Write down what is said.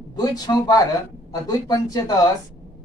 2 6 12 और 2 5 10।